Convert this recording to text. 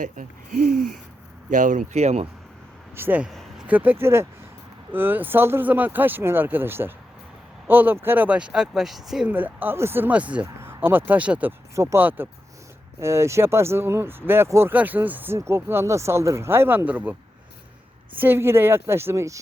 Yavrum kıyamam. İşte köpeklere saldırı zaman kaçmayın arkadaşlar. Oğlum Karabaş, Akbaş sevin böyle, ısırmaz size. Ama taş atıp, sopa atıp şey yaparsınız onun veya korkarsınız, sizin korktuğunuz anda saldırır. Hayvandır bu. Sevgiyle yaklaştığımı hiç.